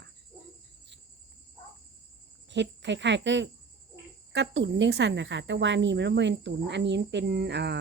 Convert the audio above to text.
เฮ็ดคล้ายๆก็ตุ๋นจังซั่นนะคะแต่ว่านี่มันบ่แม่นตุ๋นอันนี้มันเป็น